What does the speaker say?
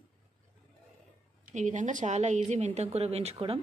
ఈ విధంగా చాలా ఈజీ మెంతం కూర పెంచుకోవడం.